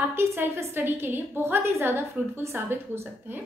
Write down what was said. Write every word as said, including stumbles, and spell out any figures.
आपकी self study के लिए बहुत ही ज़्यादा फ्रूटफुल साबित हो सकते हैं।